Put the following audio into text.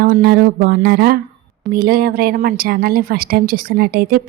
ఉన్నారు? బాగున్నారా? మీలో ఎవరైనా మన ఛానల్ని ఫస్ట్ టైం చూస్తున్నట్టయితే.